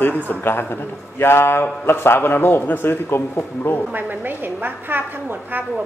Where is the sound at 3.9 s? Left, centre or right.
Right.